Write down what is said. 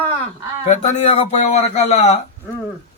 పెట్టనీయకపోయే వరకల్లా.